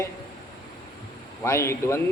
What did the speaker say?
வாங்கிட்டு வந்து.